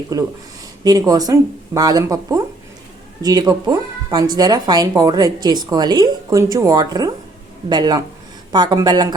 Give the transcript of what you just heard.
దీనికోసం బాదం పప్పు, జీడిపప్పు, పంచదార ఫైన్ పౌడర్ అయితే చేసుకోవాలి. కొంచెం వాటరు, బెల్లం, పాకం బెల్లం.